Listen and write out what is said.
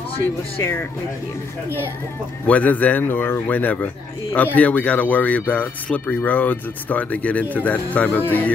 She will share it with you. Yeah. Whether then or whenever. Yeah. Up here we got to worry about slippery roads. It's starting to get into that time of the year.